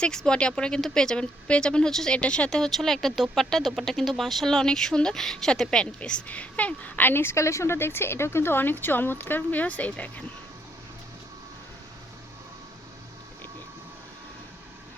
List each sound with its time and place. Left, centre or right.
0.0 s speech: centre